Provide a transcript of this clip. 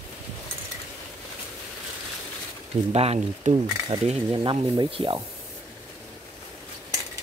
1.300, 1.400, ở đấy hình như 50 mấy triệu.